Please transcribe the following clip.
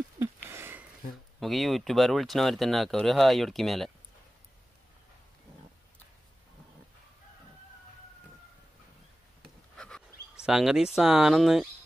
നമുക്ക് യൂട്യൂബർ വിളിച്ചണ മാതിരി തന്നെ ആക്കാം. ഒരു ഹായ് കൊടുക്കി മേലെ. സംഗതി സാധനം ഒന്ന്.